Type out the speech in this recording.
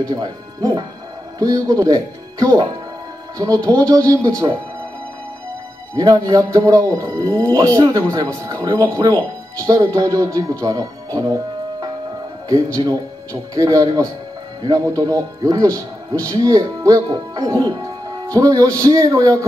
てまいる。ということで今日はその登場人物を皆にやってもらおうと。わしらでございますか。これはこれは。主たる登場人物は源氏の直系であります源頼義、義家親子。その義家の役。